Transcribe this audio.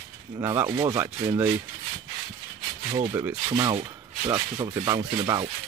Now that was actually in the whole bit that's come out, but that's just obviously bouncing about.